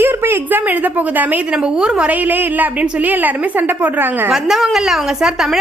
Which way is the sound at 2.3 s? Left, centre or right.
Right.